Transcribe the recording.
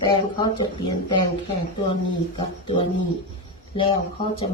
แปลงเขาจะเปลี่ยนแปลงแค่ตัวนี้กับตัวนี้ แล้วเขาจะ